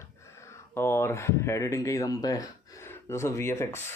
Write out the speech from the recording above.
और एडिटिंग के ही दम पे जैसे VFX।